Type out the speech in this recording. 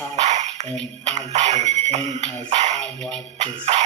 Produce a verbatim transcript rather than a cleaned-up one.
And alto en as aguas.